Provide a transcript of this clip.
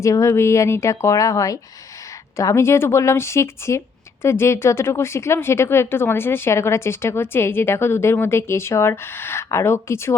যেভাবে বিরিয়ানিটা করা হয়। তো আমি যেহেতু বললাম শিখছি, তো যে যতটুকু শিখলাম সেটুকু একটু তোমাদের সাথে শেয়ার করার চেষ্টা করছি। এই যে দেখো দুধের মধ্যে কেশর আরও কিছু।